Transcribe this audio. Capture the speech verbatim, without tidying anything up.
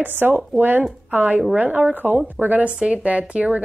So when I run our code, we're gonna see that here we're